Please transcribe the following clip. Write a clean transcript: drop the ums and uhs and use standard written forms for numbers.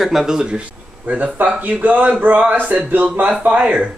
Check my villagers. Where the fuck you going, bro? I said build my fire.